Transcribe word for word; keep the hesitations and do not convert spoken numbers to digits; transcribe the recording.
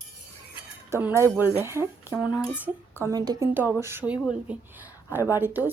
তোমরাই বলবে হ্যাঁ কেমন হয়েছে, কমেন্টে কিন্তু অবশ্যই বলবে। আর বাড়িতেও।